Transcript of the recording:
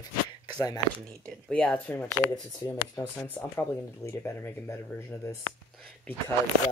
Because I imagine he did. But yeah, that's pretty much it. If this video makes no sense, I'm probably going to delete it, better make a better version of this. Because,